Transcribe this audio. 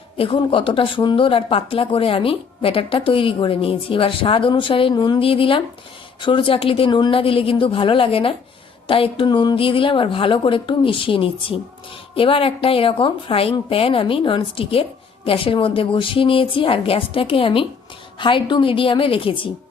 দেখুন কতটা সুন্দর আর পাতলা করে আমি ব্যাটারটা তৈরি করে নিয়েছি। এবার স্বাদ অনুসারে নুন দিয়ে দিলাম। সরু চাকলিতে নুন না দিলে কিন্তু ভালো লাগে না, তাই একটু নুন দিয়ে দিলাম আর ভালো করে একটু মিশিয়ে নিচ্ছি। এবার একটা এরকম ফ্রাইং প্যান আমি ননস্টিকের গ্যাসের মধ্যে বসিয়ে নিয়েছি আর গ্যাসটাকে আমি হাই টু মিডিয়ামে রেখেছি।